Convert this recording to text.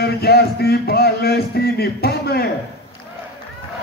Στην Παλαιστίνη. Πάμε!